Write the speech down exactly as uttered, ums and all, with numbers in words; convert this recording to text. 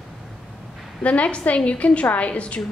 The next thing you can try is to